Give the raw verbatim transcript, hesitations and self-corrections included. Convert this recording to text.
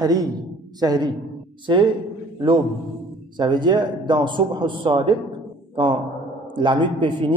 Sahri, c'est l'aube. Ça veut dire dans Subh as-Sadiq, quand la nuit peut finir.